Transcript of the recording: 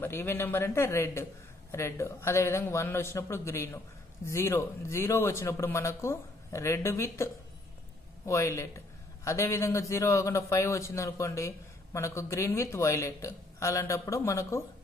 Even number అంటే red, red. అదేవిధంగా 1 వచ్చినప్పుడు గ్రీన్, 0 0 వచ్చినప్పుడు మనకు red with violet. అదేవిధంగా 0 కాకుండా 5 వచ్చింది అనుకోండి, మనకు green with violet. అలాంటప్పుడు మనకు